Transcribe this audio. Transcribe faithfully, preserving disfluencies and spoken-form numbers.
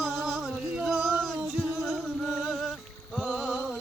İlacını.